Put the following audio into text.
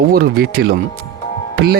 ஒவ்வொரு வீட்டிலும் பிள்ளை.